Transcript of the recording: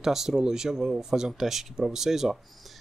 Astrologia, vou fazer um teste aqui para vocês, ó.